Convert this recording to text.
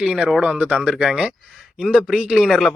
கிளீனரோடு வந்து தந்திருக்காங்க. இந்த ப்ரீ கிளீனரில்.